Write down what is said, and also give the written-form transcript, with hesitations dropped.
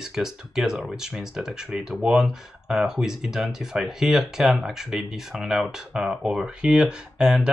Discussed together, which means that actually the one who is identified here can actually be found out over here, and.